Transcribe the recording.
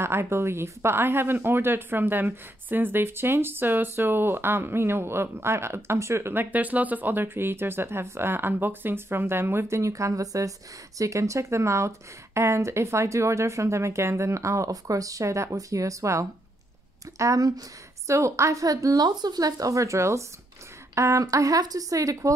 I believe, but I haven't ordered from them since they've changed. So you know, I'm sure like there's lots of other creators that have unboxings from them with the new canvases, so you can check them out. And if I do order from them again, then I'll of course share that with you as well. So I've had lots of leftover drills. I have to say the quality